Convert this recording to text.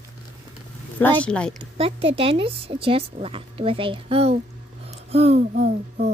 Flashlight. But the dentist just laughed with a ho, ho, ho, ho.